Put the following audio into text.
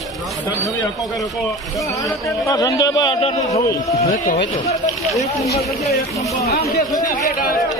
1826 હકો કરે હકો. સંજયભાઈ, 1826. એક નંબર કરજે, એક નંબર.